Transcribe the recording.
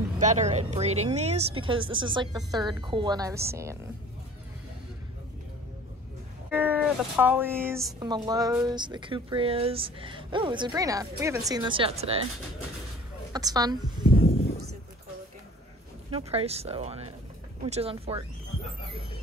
Better at breeding these because this is like the third cool one I've seen. Here, the polys, the Malos, the Cuprias. Oh, Zebrina. We haven't seen this yet today. That's fun. Super cool looking. No price though on it, which is unfortunate.